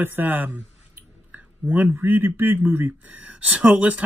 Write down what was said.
With one really big movie. So let's talk.